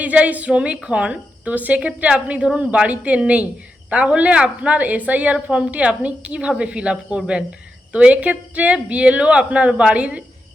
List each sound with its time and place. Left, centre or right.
0.0 s a woman's voice: right
1.5 s a woman's voice: right